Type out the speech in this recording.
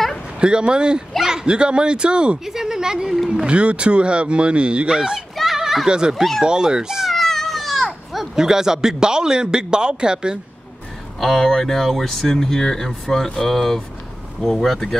He got money? Yeah. You got money too. He's imagine. You two have money. You guys are big ballers. You guys are big balling, big ball capping. All right, now we're sitting here in front of, well, we're at the gas.